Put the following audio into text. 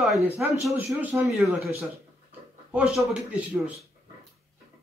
Aileyiz. Hem çalışıyoruz hem yiyoruz arkadaşlar. Hoşça vakit geçiriyoruz.